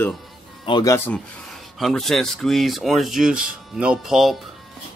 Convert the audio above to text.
Oh, I got some 100% squeezed orange juice, no pulp.